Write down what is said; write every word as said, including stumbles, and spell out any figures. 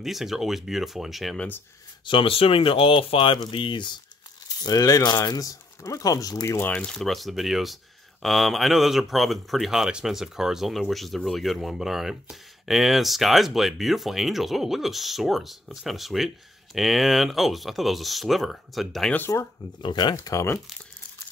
These things are always beautiful enchantments. So I'm assuming they're all five of these ley lines. I'm gonna call them just ley lines for the rest of the videos. Um, I know those are probably pretty hot, expensive cards. I don't know which is the really good one, but all right. And Sky's Blade, beautiful angels. Oh, look at those swords. That's kind of sweet. And, oh, I thought that was a sliver. It's a dinosaur? Okay, common.